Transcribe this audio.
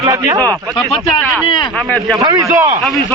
2500. 50 કે 2600. 2600.